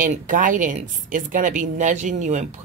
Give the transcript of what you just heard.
And guidance is going to be nudging you and